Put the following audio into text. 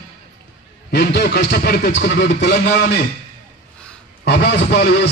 ఎంతో కష్టపడి తెచ్చుకున్నటువంటి తెలంగాణని అబాసుపాలు.